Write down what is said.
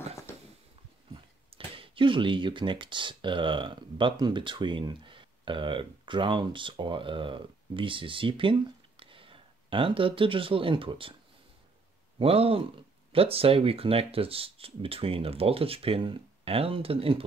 Usually you connect a button between a ground or a VCC pin and a digital input. Well, let's say we connect it between a voltage pin and an input.